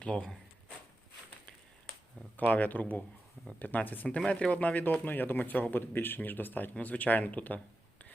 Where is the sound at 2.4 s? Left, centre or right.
Left.